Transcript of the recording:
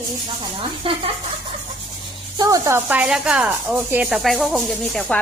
วิตเนาะค่ะเนาะ สู้ต่อไปแล้วก็โอเค ต่อไปก็คงจะมีแต่ความ